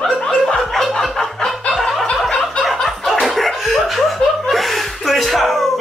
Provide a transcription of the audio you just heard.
等一下。